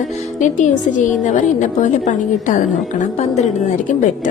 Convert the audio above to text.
Net use ചെയ്യുന്നവർ എന്നെ പോലെ പണി കിട്ടാതെ നോക്കണം, പന്തലിടുന്നതായിരിക്കും ബെറ്റർ.